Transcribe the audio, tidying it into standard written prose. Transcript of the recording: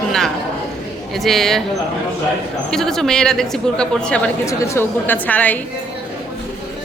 না। এই যে কিছু কিছু মেয়েরা দেখছি বুরকা পরছে, আবার কিছু কিছু বুরকা ছাড়াই।